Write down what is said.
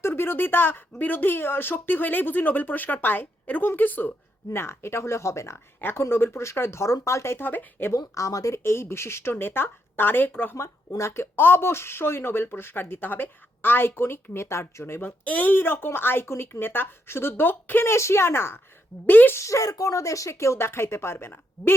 বিরোধী শক্তি হইলেই বুঝি নোবেল পুরস্কার পায়, এরকম কিছু না, এটা হলে হবে না। এখন নোবেল পুরস্কারের ধরন পাল্টাইতে হবে এবং আমাদের এই বিশিষ্ট নেতা তারেক রহমান, উনাকে অবশ্যই নোবেল পুরস্কার দিতে হবে আইকনিক নেতার জন্য। এবং এই রকম আইকনিক নেতা শুধু দক্ষিণ এশিয়া না, বিশ্বের কোনো দেশে কেউ দেখাইতে পারবে না।